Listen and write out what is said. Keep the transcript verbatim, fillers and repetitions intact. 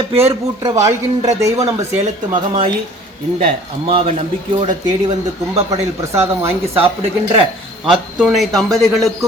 பேர் பூற்ற வாழ்கின்ற தெய்வம் நம்ம சேலத்து மகமாயி. இந்த அம்மாவை நம்பிக்கையோட தேடி வந்து கும்பப்படையில் பிரசாதம் வாங்கி சாப்பிடுகின்ற அத்துணை தம்பதிகளுக்கும்.